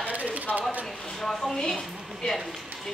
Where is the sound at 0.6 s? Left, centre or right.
Right.